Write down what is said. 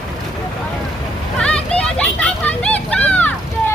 भारतीय जनता पार्टीचा.